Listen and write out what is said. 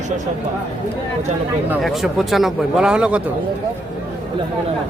195। বলা হলো কত?